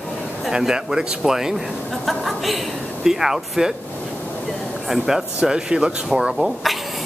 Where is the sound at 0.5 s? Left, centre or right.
Centre.